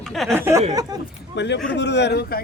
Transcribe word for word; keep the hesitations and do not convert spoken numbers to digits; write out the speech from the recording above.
మళ్ళీ ఎప్పుడు గురుగారు?